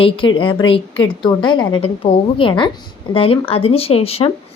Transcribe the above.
Break എടുത്തുകൊണ്ട് ലാലേട്ടൻ പോവുകയാണ്. എന്തായാലും അതിനുശേഷം.